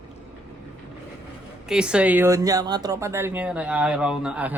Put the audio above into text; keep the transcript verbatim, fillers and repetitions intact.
Okay, so yun nga mga tropa, dahil ngayon ay araw ng aking